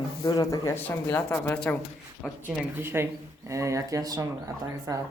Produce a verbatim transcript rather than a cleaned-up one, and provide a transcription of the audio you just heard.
Dużo tych jastrzębi lata, wleciał odcinek dzisiaj, e, jak jastrząb atak.